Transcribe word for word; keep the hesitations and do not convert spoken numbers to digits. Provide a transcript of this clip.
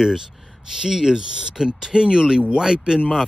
She is continually wiping my